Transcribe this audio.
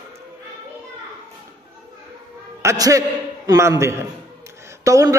अच्छे मानते हैं। तो उन।